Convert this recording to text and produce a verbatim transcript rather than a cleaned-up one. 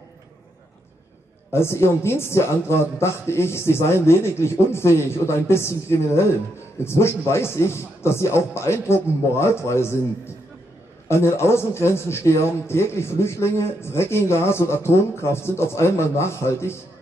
Als Sie Ihren Dienst hier antraten, dachte ich, Sie seien lediglich unfähig und ein bisschen kriminell. Inzwischen weiß ich, dass Sie auch beeindruckend moralfrei sind. An den Außengrenzen sterben täglich Flüchtlinge, Fracking-Gas und Atomkraft sind auf einmal nachhaltig.